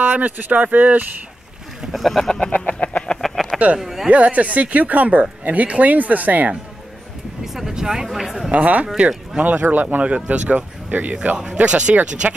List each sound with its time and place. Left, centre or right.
0.0 s speech: right
2.0 s speech: centre
2.5 s a sound: left
3.2 s a sound: centre
3.5 s speech: right
3.8 s speech: centre
4.1 s speech: right
7.4 s speech: centre
8.5 s speech: right
10.0 s speech: right
11.4 s speech: right